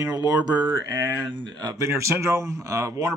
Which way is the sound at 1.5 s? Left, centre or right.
Right.